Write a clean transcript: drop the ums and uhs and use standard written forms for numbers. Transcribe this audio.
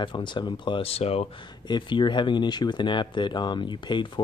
iPhone 7 Plus. So if you're having an issue with an app that you paid for,